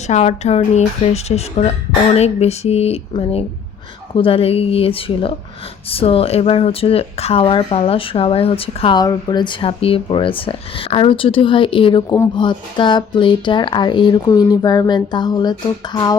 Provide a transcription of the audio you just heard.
Shower tower নিয়ে fresh ট্রেশ করে অনেক বেশি মানে ক্ষুধা লেগে গিয়েছিল। সো এবার হচ্ছে খাওয়ার পালা, সবাই হচ্ছে খাওয়ার উপরে ঝাঁপিয়ে পড়েছে। আরও যদি হয় এরকম ভর্তা প্লেটার আর এরকম এনভায়রনমেন্ট, তাহলে তো খাওয়া।